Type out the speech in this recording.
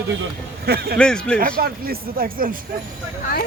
Please, please. একবার please জুতা exchange.